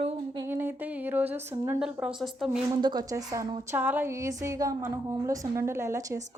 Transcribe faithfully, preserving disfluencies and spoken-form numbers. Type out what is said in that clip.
నేనైతే ఈరోజు సున్నుండల ప్రాసెస్తో మీ ముందుకు వచ్చేసాను. చాలా ఈజీగా మన హోమ్లో సున్నుండలు ఎలా చేసుకో.